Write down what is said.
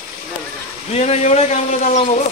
दुईजना एउटै काम गरेर जानु।